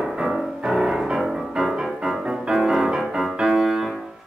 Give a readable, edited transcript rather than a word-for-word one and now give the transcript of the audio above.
(no speech)